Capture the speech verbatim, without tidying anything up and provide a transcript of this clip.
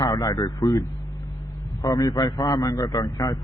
ข้าวได้โดยฟืน พอมีไฟฟ้ามันก็ต้องใช้